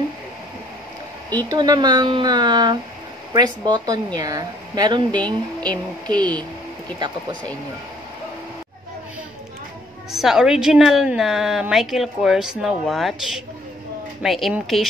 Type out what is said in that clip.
Ito namang press button niya, meron ding MK. Ikita ko po sa inyo. Sa original na Michael Kors na watch, may MK.